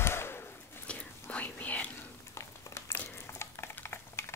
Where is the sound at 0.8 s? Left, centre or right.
Left.